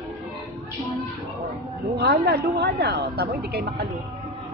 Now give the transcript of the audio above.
Luha na, luha na. O, tamo, hindi kayo makaluha.